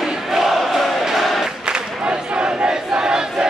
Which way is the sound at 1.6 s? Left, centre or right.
Right.